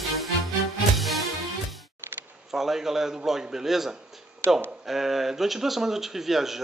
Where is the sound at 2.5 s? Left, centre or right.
Centre.